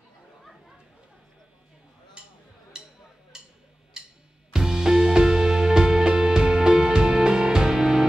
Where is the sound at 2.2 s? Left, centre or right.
Right.